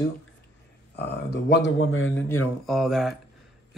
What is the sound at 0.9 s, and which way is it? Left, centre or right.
Speech, left.